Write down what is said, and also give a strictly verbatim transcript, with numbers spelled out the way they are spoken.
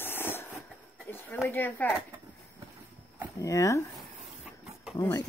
It's really jam-packed. Yeah. Oh my.